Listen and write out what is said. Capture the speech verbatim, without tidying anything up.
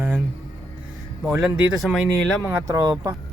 Maulan dito sa Maynila, mga tropa.